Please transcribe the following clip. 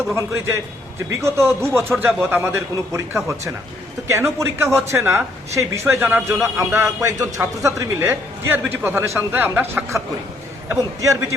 গ্রহণ করি যে বিগত 2 বছর যাবৎ আমাদের কোনো পরীক্ষা হচ্ছে না। তো কেন পরীক্ষা হচ্ছে না সেই বিষয়ে জানার জন্য আমরা কয়েকজন ছাত্রছাত্রী মিলে টিআরবিটি প্রধানের সঙ্গে আমরা সাক্ষাৎ করি এবং টিআরবিটি।